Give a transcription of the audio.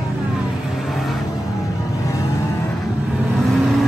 (no speech)